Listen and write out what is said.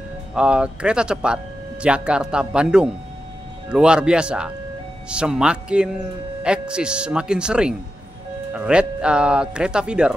Kereta cepat Jakarta-Bandung luar biasa, semakin eksis, semakin sering. Kereta feeder.